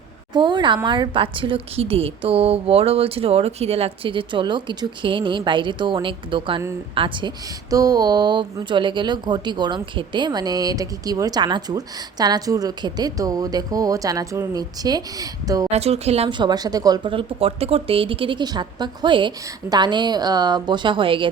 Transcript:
পর আমার পাচ্ছিল খিদে, তো বড় বলছিল ওরও খিদে লাগছে, যে চলো কিছু খেয়ে নেই, বাইরে তো অনেক দোকান আছে। তো ও চলে গেল ঘটি গরম খেতে, মানে এটাকে কী বলে চানাচুর, চানাচুর খেতে। তো দেখো ও চানাচুর নিচ্ছে। তো চানাচুর খেলাম, সবার সাথে গল্প টল্প করতে করতে এইদিকে দেখি সাত পাক হয়ে দানে বসা হয়ে গেছে।